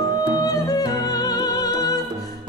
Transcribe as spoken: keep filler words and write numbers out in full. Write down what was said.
The earth.